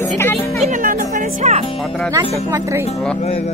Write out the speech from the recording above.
किन लानु परेछ? नाटक मात्रै। ल।